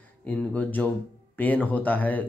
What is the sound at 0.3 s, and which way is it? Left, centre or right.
Speech, centre.